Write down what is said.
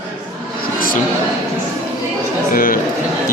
Şu kısım.